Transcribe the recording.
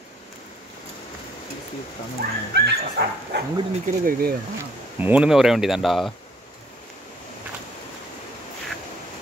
அங்கிட்டு நிற்கிறது இதே தான். மூணுமே ஒரே வண்டி தான்டா.